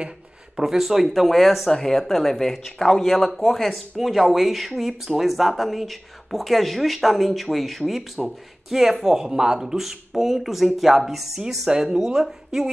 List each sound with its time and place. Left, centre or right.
0.6 s speech: centre